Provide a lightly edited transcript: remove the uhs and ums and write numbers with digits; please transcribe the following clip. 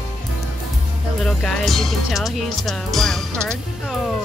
That little guy, as you can tell, he's the wild card. Oh,